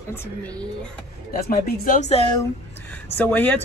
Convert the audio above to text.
It's me. That's my big Zozo. So we're here to